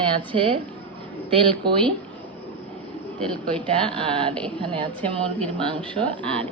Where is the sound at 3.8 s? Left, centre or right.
Centre.